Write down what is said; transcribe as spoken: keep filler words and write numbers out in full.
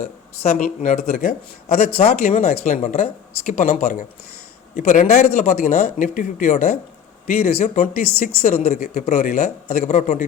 Sample நான் எடுத்திருக்கேன். அதை சார்ட்லேயுமே நான் எக்ஸ்பிளைன் பண்ணுறேன், ஸ்கிப் பண்ணாமல் பாருங்கள். இப்போ ரெண்டாயிரத்தில் பார்த்தீங்கன்னா Nifty ஃபிஃப்டியோட B ratio twenty six இருந்திருக்கு பிப்ரவரியில். அதுக்கப்புறம் டுவெண்ட்டி.